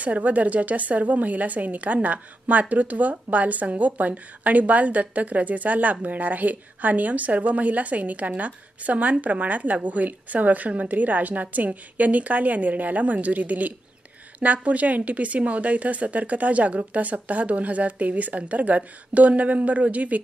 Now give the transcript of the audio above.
सर्व दर्जाच्या सर्व महिला सैनिकांना मातृत्व, बाल संगोपन आणि बाल दत्तक रजेचा लाभ मिळणार आहे. हा नियम सर्व महिला सैनिकांना समान प्रमाणात लागू होईल. संरक्षण मंत्री राजनाथ सिंग यांनी काल या निर्णयाला मंजुरी दिली. नागपूरच्या एनटीपीसी मौदा इथं सतर्कता जागरूकता सप्ताह 2023 अंतर्गत 2 नोव्हेंबर रोजी.